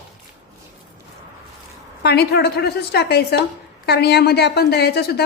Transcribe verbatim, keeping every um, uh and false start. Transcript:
पाणी थोडं थोडंसंच टाकायचं, कारण यामध्ये आपण दह्याचा सुद्धा.